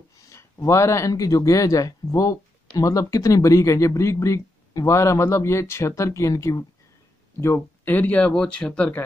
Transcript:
Wire है, इनकी जो गेज है वो मतलब कितनी बारीक है। ये बारीक बारीक वायर है, मतलब ये 76 की इनकी जो एरिया है वो 76 का है।